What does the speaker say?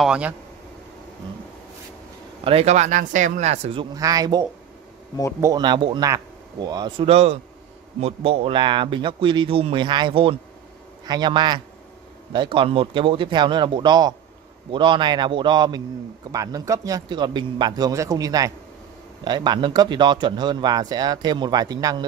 Nhé. Ở đây các bạn đang xem là sử dụng hai bộ, một bộ là bộ nạp của Suder, một bộ là bình ắc quy lithium 12V 25A. Đấy, còn một cái bộ tiếp theo nữa là bộ đo. Bộ đo này là bộ đo mình bản nâng cấp nhé, chứ còn bình bản thường sẽ không như thế này. Đấy, bản nâng cấp thì đo chuẩn hơn và sẽ thêm một vài tính năng nữa.